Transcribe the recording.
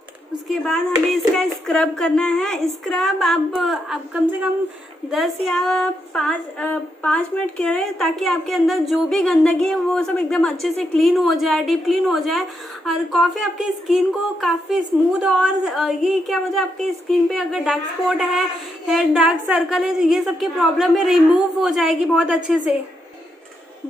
उसके बाद हमें इसका स्क्रब करना है। स्क्रब आप कम से कम 10 या 5 मिनट करें ताकि आपके अंदर जो भी गंदगी है वो सब एकदम अच्छे से क्लीन हो जाए, डीप क्लीन हो जाए। और कॉफ़ी आपके स्किन को काफ़ी स्मूथ और ये क्या बोलते हैं, आपके स्किन पे अगर डार्क स्पॉट है, डार्क सर्कल है, तो ये सब की प्रॉब्लम है रिमूव हो जाएगी बहुत अच्छे से।